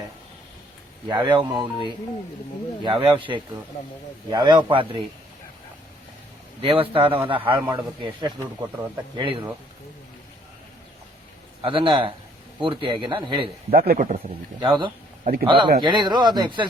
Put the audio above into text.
ಯಾವ್ಯಾವ ಮೌಲ್ವಿ, ಯಾವ್ಯಾವ ಶೇಖ್, ಯಾವ್ಯಾವ ಪಾದ್ರಿ ದೇವಸ್ಥಾನವನ್ನ ಹಾಳು ಮಾಡೋದಕ್ಕೆ ಎಷ್ಟೆಷ್ಟು ದುಡ್ಡು ಕೊಟ್ಟರು ಅಂತ ಕೇಳಿದ್ರು. ಅದನ್ನ ಪೂರ್ತಿಯಾಗಿ ನಾನು ಹೇಳಿದೆ. ದಾಖಲೆ ಕೊಟ್ಟರು ಸರ್ ಅದಕ್ಕೆ? ಯಾವುದು? ಅದಕ್ಕೆ ದಾಖಲೆ. ಕೇಳಿದ್ರು, ಅದು ಎಕ್ಸೆಲ್.